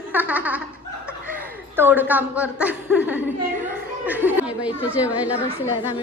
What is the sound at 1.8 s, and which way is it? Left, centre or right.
Speech, centre.